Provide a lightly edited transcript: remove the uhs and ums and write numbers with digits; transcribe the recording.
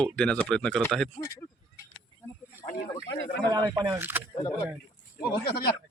देण्याचा प्रयत्न करत आहेत.